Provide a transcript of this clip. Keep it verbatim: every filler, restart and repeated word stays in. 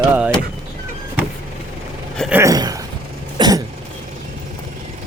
Bye.